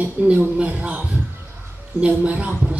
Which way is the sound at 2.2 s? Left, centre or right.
Right.